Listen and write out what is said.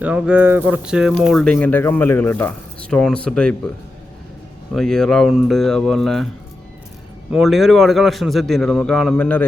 നമുക്ക് കുറച്ച് മോൾഡിങ്ങിന്റെ കമ്മലുകൾ കേട്ടോ, സ്റ്റോൺസ് ടൈപ്പ് നോക്കി, റൗണ്ട്, അതുപോലെ തന്നെ മോൾഡിങ് ഒരുപാട് കളക്ഷൻസ് എത്തിയിട്ടുണ്ട്. നമ്മൾ കാണുമ്പോൾ തന്നെ അറിയാം.